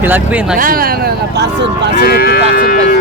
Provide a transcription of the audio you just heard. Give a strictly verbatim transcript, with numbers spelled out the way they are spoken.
লাগবে নাকি? না না না, পার্সেন্ট পার্সেন্ট একটু পার্সেন্ট।